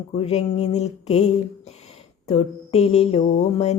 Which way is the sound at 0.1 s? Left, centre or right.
Left.